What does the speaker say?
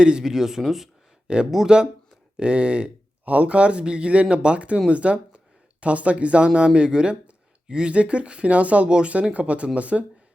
Biliyorsunuz. Burada halka arz bilgilerine baktığımızda taslak izahnameye göre %40 finansal borçların kapatılması,